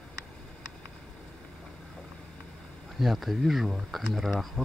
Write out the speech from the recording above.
Я-то вижу, а камера.